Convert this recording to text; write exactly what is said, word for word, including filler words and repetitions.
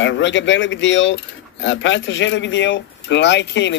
Regardez la vidéo, euh, partagez la vidéo, likez la.